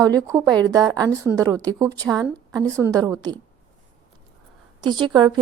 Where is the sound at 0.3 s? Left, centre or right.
Centre.